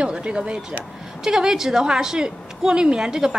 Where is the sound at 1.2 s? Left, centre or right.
Centre.